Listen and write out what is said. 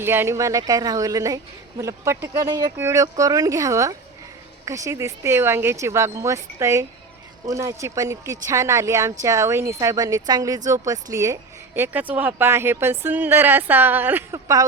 आणि मला काय राहवलं नाही, मला पटकन एक व्हिडिओ करून घ्यावा. कशी दिसते वांग्याची बाग, मस्त आहे. उन्हाची पण इतकी छान आली. आमच्या वहिनी साहेबांनी चांगली जोपासली आहे. एकच वाफा आहे पण सुंदर असा पाऊस.